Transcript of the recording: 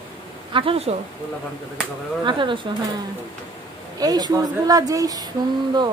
1800, 1800। হ্যাঁ, এই শুজগুলা যেই সুন্দর।